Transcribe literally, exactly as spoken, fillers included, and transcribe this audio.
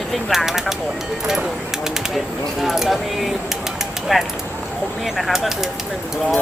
Fitting รางนะครับผมก็คือ เอ่อจะมี แผ่นคมมีดนะครับก็คือหนึ่ง